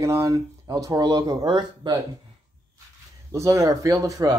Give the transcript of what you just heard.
On El Toro Loco Earth, but let's look at our field of trucks.